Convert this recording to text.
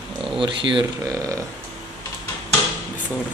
Over here before.